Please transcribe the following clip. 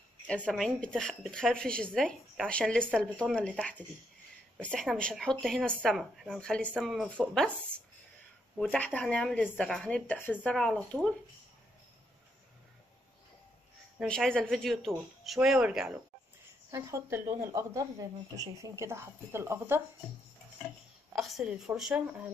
سامعين بتخرفش إزاي؟ عشان لسه البطانة اللي تحت دي، بس إحنا مش هنحط هنا السما، إحنا هنخلي السما من فوق بس، وتحت هنعمل الزرع. هنبدأ في الزرع على طول. أنا مش عايزه الفيديو طول شوية وارجع لكم. هنحط اللون الأخضر زي ما أنتم شايفين كده، حطيت الأخضر. اغسل الفرشة.